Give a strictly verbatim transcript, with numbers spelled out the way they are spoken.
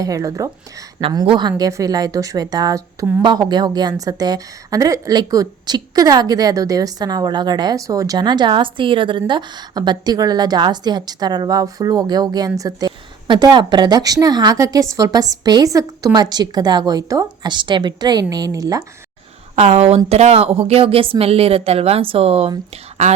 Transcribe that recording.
ಹೇಳಿದ್ರು. ನಮಗೂ ಹಾಗೆ ಫೀಲ್ ಆಯಿತು ಶ್ವೇತಾ, ತುಂಬ ಹೊಗೆ ಹೊಗೆ ಅನಿಸುತ್ತೆ. ಅಂದರೆ ಲೈಕ್ ಚಿಕ್ಕದಾಗಿದೆ ಅದು ದೇವಸ್ಥಾನ ಒಳಗಡೆ. ಸೊ ಜನ ಜಾಸ್ತಿ ಇರೋದ್ರಿಂದ ಬತ್ತಿಗಳೆಲ್ಲ ಜಾಸ್ತಿ ಹಚ್ತಾರಲ್ವ, ಫುಲ್ ಹೊಗೆ ಹೊಗೆ ಅನಿಸುತ್ತೆ. ಮತ್ತು ಆ ಪ್ರದಕ್ಷಿಣೆ ಹಾಕೋಕ್ಕೆ ಸ್ವಲ್ಪ ಸ್ಪೇಸ್ ತುಂಬ ಚಿಕ್ಕದಾಗೋಯ್ತು ಅಷ್ಟೇ, ಬಿಟ್ಟರೆ ಇನ್ನೇನಿಲ್ಲ. ಒಂಥರ ಹೊಗೆ ಹೊಗೆ ಸ್ಮೆಲ್ ಇರುತ್ತಲ್ವ, ಸೊ ಆ.